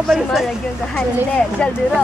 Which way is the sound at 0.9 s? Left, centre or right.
Centre.